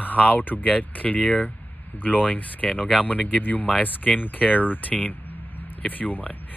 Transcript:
How to get clear, glowing skin. Okay, I'm gonna give you my skincare routine, if you mind.